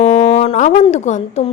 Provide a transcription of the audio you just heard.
বন্ধুগণ।